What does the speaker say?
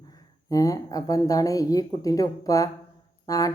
അപ്പം എന്താണ് ഈ കുട്ടീന്റെ ഉപ്പ?